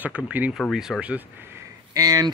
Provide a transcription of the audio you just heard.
Competing for resources. And